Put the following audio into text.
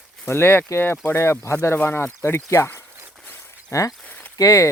ભલે કે પડે ભાદરવાના તડક્યા, હે કે.